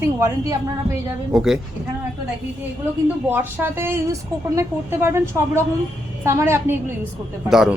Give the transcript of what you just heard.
Warranty আপনারা পেয়ে যাবেন। এখানেও একটা দেখিয়ে দিই, এগুলো কিন্তু বর্ষাতে ইউজ করতে পারবেন, সব রকম সামারে আপনি এগুলো ইউজ করতে পারবেন। দারুণ।